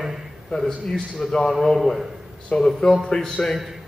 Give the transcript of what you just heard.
That is east of the Don Roadway. So the film precinct.